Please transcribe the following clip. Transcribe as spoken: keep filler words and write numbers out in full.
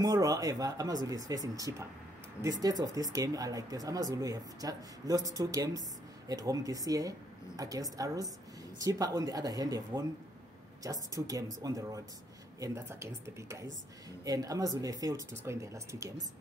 Tomorrow, however, AmaZulu is facing Chippa. The stats of this game are like this. AmaZulu have just lost two games at home this year mm. against Arrows. Yes. Chippa, on the other hand, have won just two games on the road, and that's against the big guys. Mm. And AmaZulu failed to score in their last two games.